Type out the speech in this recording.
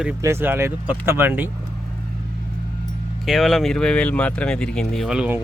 Replace కాలేదు, కొత్త బండి. కేవలం 20,000 మాత్రమే తిరిగింది. ఎవరు.